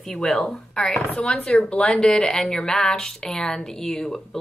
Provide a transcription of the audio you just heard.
If you will. All right, so once you're blended and you're matched and you